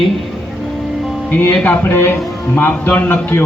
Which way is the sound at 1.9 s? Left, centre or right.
Left.